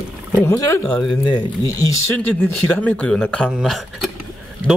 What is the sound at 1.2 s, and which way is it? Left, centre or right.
Speech, centre.